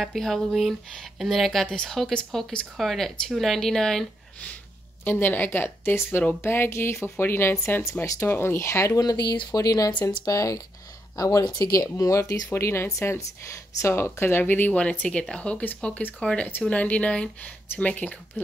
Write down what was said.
Happy Halloween. And then I got this Hocus Pocus card at $2.99. And then I got this little baggie for 49 cents. My store only had one of these 49 cents bag. I wanted to get more of these 49 cents. So, because I really wanted to get that Hocus Pocus card at $2.99 to make it